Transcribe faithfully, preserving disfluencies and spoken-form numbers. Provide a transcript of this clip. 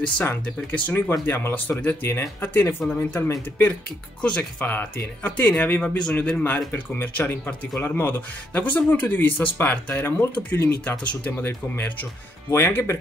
Interessante, perché se noi guardiamo la storia di Atene, Atene fondamentalmente perché cos'è che fa Atene? Atene aveva bisogno del mare per commerciare in particolar modo. Da questo punto di vista Sparta era molto più limitata sul tema del commercio, vuoi anche perché